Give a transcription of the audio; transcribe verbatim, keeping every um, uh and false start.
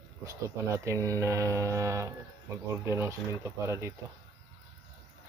Gusto pa natin na uh, mag-order ng simento para dito.